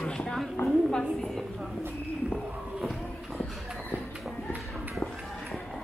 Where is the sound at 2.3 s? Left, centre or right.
Centre.